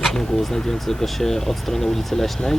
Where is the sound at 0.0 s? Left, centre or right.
Centre.